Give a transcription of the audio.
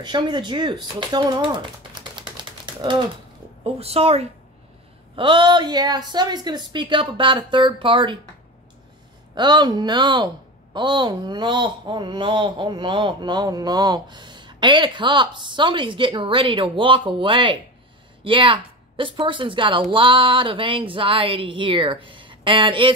Show me the juice. What's going on? Oh, sorry. Oh, yeah. Somebody's going to speak up about a third party. Oh, no. Oh, no. Oh, no. Oh, no. No, no. Eight of Cups. Somebody's getting ready to walk away. Yeah, this person's got a lot of anxiety here. And it's